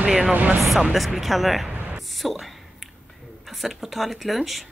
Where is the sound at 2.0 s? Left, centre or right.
Centre.